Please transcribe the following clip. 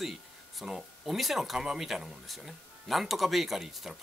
いそのお店の看板みたいなもんですよね。なんとかベーカリーって言ったら。